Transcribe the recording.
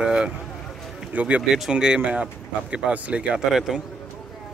जो भी अपडेट्स होंगे मैं आपके पास लेके आता रहता हूँ।